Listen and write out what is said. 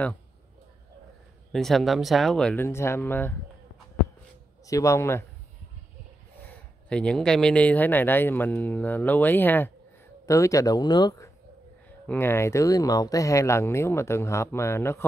Không? Linh sam 86 rồi linh sam siêu bông nè. Thì những cây mini thế này đây mình lưu ý ha, tưới cho đủ nước, ngày tưới 1 tới 2 lần nếu mà trường hợp mà nó khô.